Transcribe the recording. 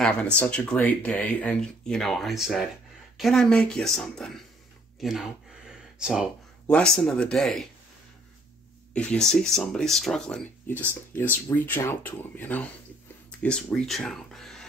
Having such a great day, and, you know, I said, can I make you something? You know? So, lesson of the day, if you see somebody struggling, you just reach out to them, you know? You just reach out.